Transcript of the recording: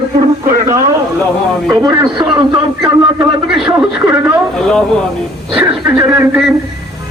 পূরণ করে দাও। কবরের সওয়াল জবাবকে আল্লাহ তাআলা তুমি সহজ করে দাও। শেষ বিচারের দিন।